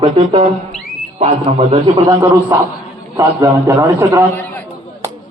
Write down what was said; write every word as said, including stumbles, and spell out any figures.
प्रत्युत्तर पाच number Jersey प्रदान करू सात सात जणांच्या रणक्षेत्रात.